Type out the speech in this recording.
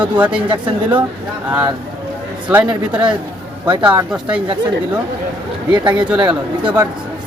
দু হাতে ইঞ্জেকশন দিল, আর স্লাইনের ভিতরে কয়টা 8-10টা ইঞ্জেকশন দিল, দিয়ে টাঙিয়ে চলে গেল। দ্বিতীয়বার।